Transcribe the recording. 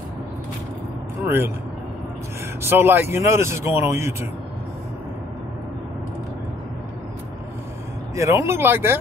Really? So, like, you know this is going on YouTube. Yeah, don't look like that.